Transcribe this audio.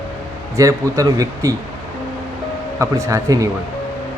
જ્યારે પોતાનું વ્યક્તિ આપણી સાથે નહીં હોય.